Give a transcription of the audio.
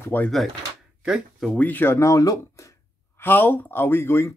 Okay, so we shall now look how are we going